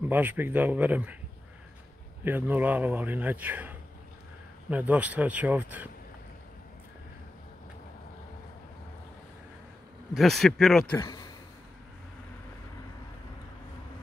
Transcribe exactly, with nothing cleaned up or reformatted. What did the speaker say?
Baš bih da uberem jednu lalu, ali neću. Nedostajaće ovde. Gde si, Pirote?